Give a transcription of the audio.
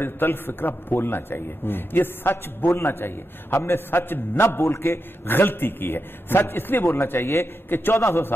तल्ख फिक्रा बोलना चाहिए, ये सच बोलना चाहिए। हमने सच न बोल के गलती की है। सच इसलिए बोलना चाहिए कि 1400 साल।